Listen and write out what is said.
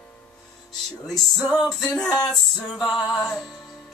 Surely something has survived.